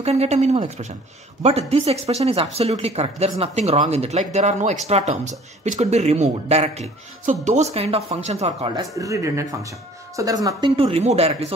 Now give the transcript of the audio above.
You can get a minimal expression. But this expression is absolutely correct. There is nothing wrong in it. Like there are no extra terms which could be removed directly. So those kind of functions are called as irredundant function. So there is nothing to remove directly. So